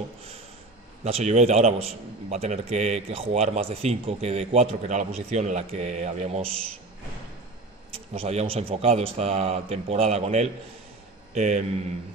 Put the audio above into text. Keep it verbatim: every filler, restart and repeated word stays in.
Nacho Llovet ahora pues, va a tener que, que jugar más de cinco que de cuatro, que era la posición en la que habíamos, nos habíamos enfocado esta temporada con él. Eh,